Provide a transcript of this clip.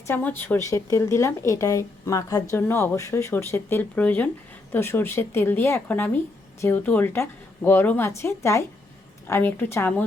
চামচ সর্ষের তেল দিলাম। এটাই মাখার জন্য অবশ্যই সর্ষের তেল প্রয়োজন। তো সর্ষের তেল দিয়ে এখন আমি, যেহেতু ওলটা গরম আছে তাই আমি একটু চামচ।